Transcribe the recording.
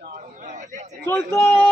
Sultan.